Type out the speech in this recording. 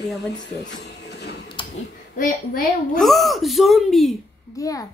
Вот здесь. Зомби! Где?